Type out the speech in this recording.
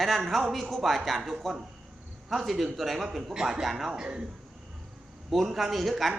ฉะนั้นเฮามีครูบาอาจารย์ทุกคน เฮาสิดึงตัวใดมาเป็นครูบาอาจารย์เฮา บุญครั้งนี้คือกัน